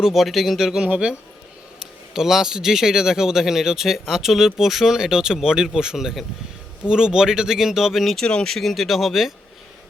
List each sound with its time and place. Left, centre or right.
0.0 s speech: centre
0.9 s a man's voice: right
2.1 s speech: centre
8.1 s speech: centre
8.5 s speech: centre